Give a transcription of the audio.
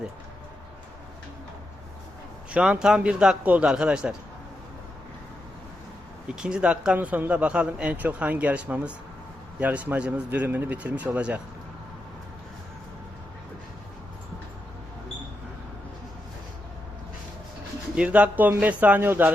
Şu an tam bir dakika oldu arkadaşlar. İkinci dakikanın sonunda bakalım en çok hangi yarışmacımız dürümünü bitirmiş olacak. 1 dakika 15 saniye oldu.